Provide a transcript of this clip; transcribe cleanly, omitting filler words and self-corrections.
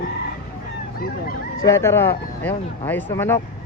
Sweater, ah. Ayun, ayos na manok.